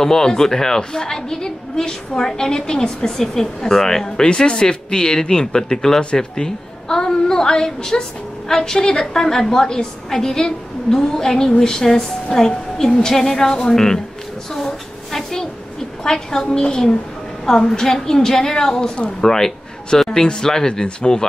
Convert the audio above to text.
More on good health. Yeah, I didn't wish for anything in specific as well. But you say safety, anything in particular safety? No, I just actually that time I bought is I didn't do any wishes, like in general only. So I think it quite helped me in general also. Right. So things, life has been smooth.